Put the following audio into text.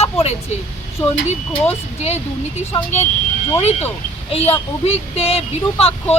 পড়েছে। সন্দীপ ঘোষ যে দুর্নীতির সঙ্গে জড়িত, এই অভিক দে, বিরূপাক্ষ,